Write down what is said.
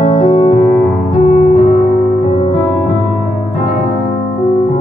(no speech)